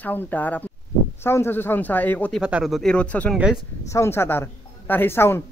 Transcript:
Sound তাৰ। Sound চাইছো, sound চা, এই অতি ফাটা ৰ'দত এই ৰ'দ চাচোন গাইজ, চাউণ্ড চা তাৰ সেই চাউণ্ড।